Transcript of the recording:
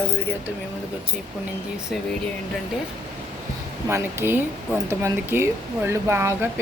వీడియోతో మీ ముందుకు వచ్చి ఇప్పుడు నేను తీసే వీడియో ఏంటంటే, మనకి కొంతమందికి ఒళ్ళు బాగా.